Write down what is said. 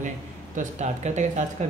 तो स्टार्ट करते हैं आज का।